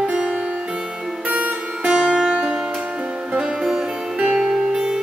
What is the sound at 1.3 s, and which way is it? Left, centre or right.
Music, right.